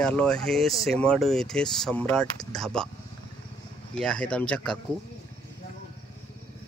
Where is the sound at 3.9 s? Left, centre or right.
Centre.